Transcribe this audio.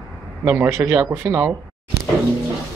Da amostra de água final.